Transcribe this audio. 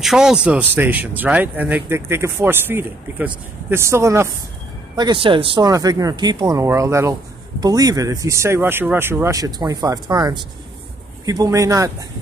Controls those stations, right? And they can force feed it because there's still enough, like I said, there's still enough ignorant people in the world that'll believe it. If you say Russia, Russia, Russia 25 times, people may not